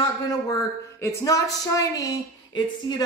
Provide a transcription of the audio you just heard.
Not gonna work. It's not shiny. It's, you know,